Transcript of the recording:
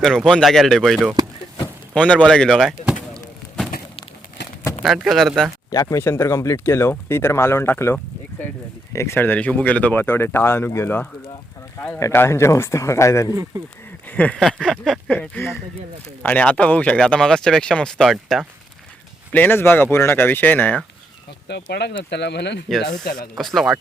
करू फोन जाग्यार रे पहिलो. फोनवर बोला गेलो काय नाटकं करता. याक मिशन तर कंप्लीट केलो, ती तर मालवण टाकलो. एक साईड झाली. एक साईड झाली. शुभू गेलो तो बघा, तेवढे टाळ आणून गेलो हा. या टाळांची अवस्था बघा काय झाली. आणि आता बघू शकता, आता मगासच्या पेक्षा मस्त वाटतं. प्लेनच बघा पूर्ण, का विषय नाही हा. फक्त पडक जाताला म्हणून. येस. जाऊचा लागला. कसलं.